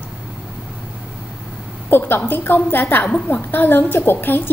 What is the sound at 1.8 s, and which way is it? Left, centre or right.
A woman's voice, left.